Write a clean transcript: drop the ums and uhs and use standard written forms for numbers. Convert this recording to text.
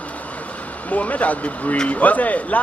Mo medal bebree. Ɔsɛ.